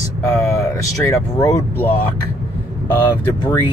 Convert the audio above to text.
A straight up roadblock of debris.